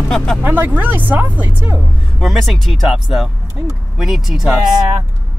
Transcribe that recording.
And really softly too. We're missing T-tops though. I think we need T-tops. Yeah.